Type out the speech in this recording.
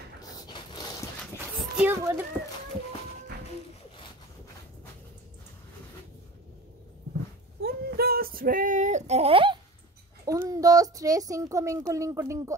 Still want to. Un, dos, tres, eh? Un, dos, tres, cinco, minco, linco, dinco.